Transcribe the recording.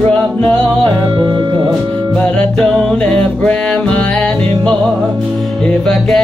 Drop no apple core, but I don't have grandma anymore. If I can.